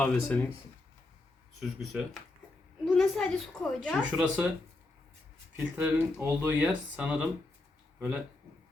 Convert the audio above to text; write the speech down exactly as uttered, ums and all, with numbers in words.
A B S'nin süzgüsü. Buna sadece su koyacağız. Şimdi şurası filtrenin olduğu yer sanırım böyle.